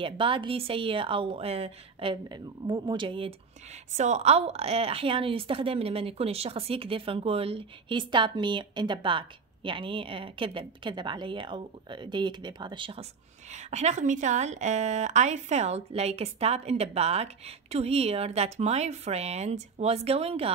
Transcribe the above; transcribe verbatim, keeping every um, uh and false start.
Badly سيء أو مو مو جيد. So أو أحيانا يستخدم لما يكون الشخص يكذب، فنقول he stabbed me in the back، يعني كذب كذب علي أو دي يكذب هذا الشخص. راح ناخذ مثال: uh, I felt like a stab in the back to hear that my friend was going.